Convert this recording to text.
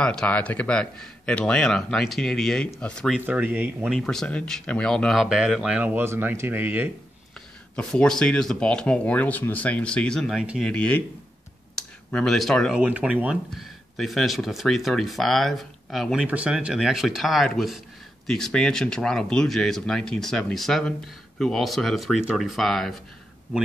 A tie, I take it back. Atlanta, 1988, a .338 winning percentage. And we all know how bad Atlanta was in 1988. The 4 seed is the Baltimore Orioles from the same season, 1988. Remember, they started 0-21. They finished with a .335 winning percentage, and they actually tied with the expansion Toronto Blue Jays of 1977, who also had a .335 winning.